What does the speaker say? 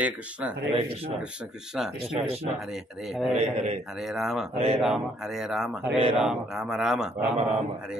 Krishna Hare Krishna Krishna Krishna Krishna Krishna Hare Hare Hare Hare Hare Rama Hare Rama Hare Rama Hare Rama Rama Rama Rama Rama. Hare.